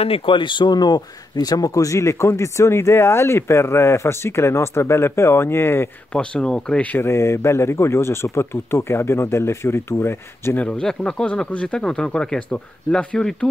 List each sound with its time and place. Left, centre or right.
0.5 s speech: left
6.1 s speech: centre
7.0 s speech: left
10.6 s speech: centre